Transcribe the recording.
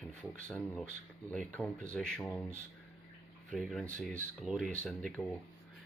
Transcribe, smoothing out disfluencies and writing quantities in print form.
Can focus in Les Compositions, Fragrances, Glorious Indigo.